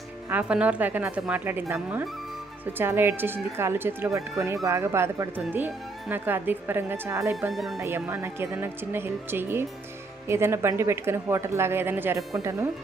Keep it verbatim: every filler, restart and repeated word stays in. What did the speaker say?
Half an hour దాకా నాతో మాట్లాడింది అమ్మ. సో చాలా ఏడ్చేసింది, కాళ్ళు చేతులు పట్టుకొని బాగా బాధపడుతుంది. నాకు ఆర్థిక పరంగా చాలా ఇబ్బందులు ఉన్నాయి అమ్మ, నాకు ఏదైనా చిన్న హెల్ప్ చెయ్యి, ఏదైనా బండి పెట్టుకుని హోటల్ లాగా ఏదైనా జరుపుకుంటాను.